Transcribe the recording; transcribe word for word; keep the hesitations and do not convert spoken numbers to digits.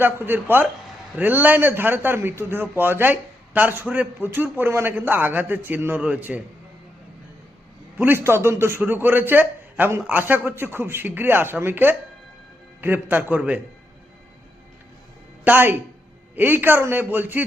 খোঁজাখুঁজির পর রেল লাইনের ধারে তার মৃতদেহ পাওয়া যায়। তার শরীরে প্রচুর পরিমাণে কিন্তু আঘাতের চিহ্ন রয়েছে। পুলিশ তদন্ত শুরু করেছে এবং আশা করছে খুব শীঘ্রই আসামিকে গ্রেপ্তার করবে। তাই এই কারণে বলছি।